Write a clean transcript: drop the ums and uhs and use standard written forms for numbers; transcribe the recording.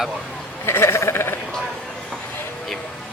อิ่ม